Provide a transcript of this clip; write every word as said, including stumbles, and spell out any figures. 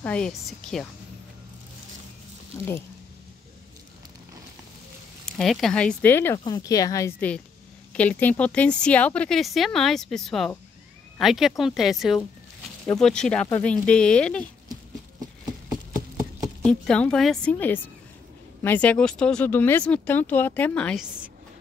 Aí esse aqui, ó. Olha aí. É que a raiz dele, ó, como que é a raiz dele. Que ele tem potencial para crescer mais, pessoal. Aí o que acontece? Eu, eu vou tirar para vender ele. Então vai assim mesmo. Mas é gostoso do mesmo tanto ou até mais.